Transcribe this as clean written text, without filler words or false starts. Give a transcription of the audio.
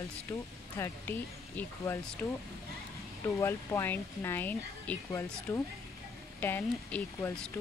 To 30 equals to 12.9 equals to 10 equals to.